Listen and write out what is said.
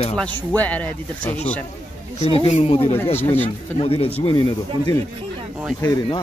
فلاش واعرة هذه درتيها هشام. كاينين فيهم الموديلات كاع زوينين، موديلات زوينين هادو، فهمتيني؟ مخيرين.